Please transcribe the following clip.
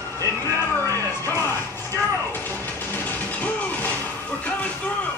It never is! Come on, go! Move! We're coming through!